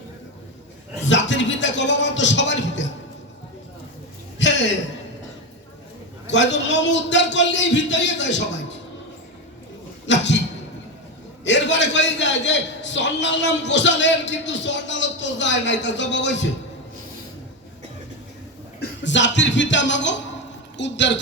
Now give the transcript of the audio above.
জাতির পিতা কবা মানে তো সবার পিতা। হ্যাঁ, কয়জন নম উদ্ধার করলেই ভিতরে যায় সবাই নাকি? এরপরে কয়ে যায় যে সন্নাল নাম গোসালেন, কিন্তু সন্নাল তো যায় নাই, তার জবাব হয়েছে জাতির পিতা মাগো উদ্ধার।